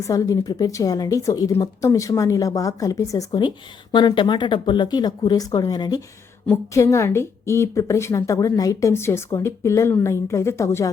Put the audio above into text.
సార్లు దీన్ని ప్రిపేర్ చేయాలండి. సో ఇది మొత్తం మిశ్రమాన్ని ఇలా బాగా కలిపేసేసుకొని మనం టమాటా డబ్బుల్లోకి ఇలా కూరేసుకోవడమేనండి. ముఖ్యంగా అండి ఈ ప్రిపరేషన్ అంతా కూడా నైట్ టైమ్స్ చేసుకోండి. పిల్లలు ఉన్న ఇంట్లో అయితే తగు.